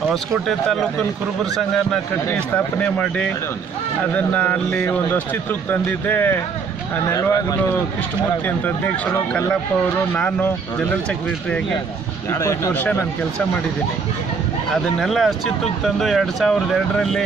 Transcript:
ಹೊಸಕೋಟೆ ತಾಲೂಕಿನ ಕುರುಬರ ಸಂಘನ ಕಟ್ಟಿ ಸ್ಥಾಪನೆ ಮಾಡಿ ಅದನ್ನು ಅಲ್ಲಿ ಒಂದು ಅಸ್ತಿತ್ವಕ್ಕೆ ತಂದಿದ್ದೆ. ನೆಲವಾಗಲು ಕೃಷ್ಣಮೂರ್ತಿ ಅಂತ ಅಧ್ಯಕ್ಷರು, ಕಲ್ಲಪ್ಪ ಅವರು, ನಾನು ಜನರಲ್ ಸೆಕ್ರೆಟರಿಯಾಗಿ 20 ವರ್ಷ ನಾನು ಕೆಲಸ ಮಾಡಿದ್ದೀನಿ. ಅದನ್ನೆಲ್ಲ ಅಸ್ತಿತ್ವಕ್ಕೆ ತಂದು 2002ರಲ್ಲಿ.